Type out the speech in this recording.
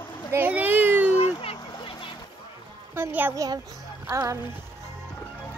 Hello. Yeah, we have.